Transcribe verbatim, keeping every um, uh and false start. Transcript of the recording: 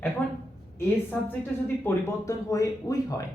এখন এই সাবজেক্টটা যদি পরিবর্তন হয়ে উই হয়।